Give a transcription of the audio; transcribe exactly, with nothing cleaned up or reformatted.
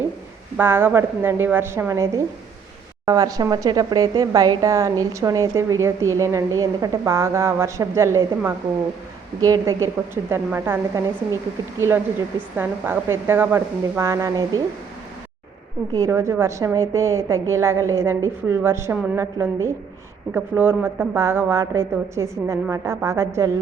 బాగా పడుతుందండి వర్షం అనేది. వర్షం వచ్చేటప్పుడు అయితే బయట నిల్చొని అయితే వీడియో తీయలేనండి, ఎందుకంటే బాగా వర్షపు జల్లు అయితే మాకు గేట్ దగ్గరికి వచ్చుద్ది అనమాట. అందుకనేసి మీకు కిటికీలోంచి చూపిస్తాను. బాగా పెద్దగా పడుతుంది వాన అనేది. ఇంక ఈరోజు వర్షం అయితే తగ్గేలాగా లేదండి, ఫుల్ వర్షం ఉన్నట్లుంది. ఇంకా ఫ్లోర్ మొత్తం బాగా వాటర్ అయితే వచ్చేసింది అనమాట, బాగా జల్లు.